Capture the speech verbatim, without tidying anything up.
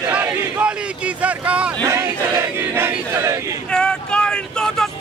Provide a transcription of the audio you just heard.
गोली की सरकार नहीं चलेगी, नहीं चलेगी। एक आइन दो।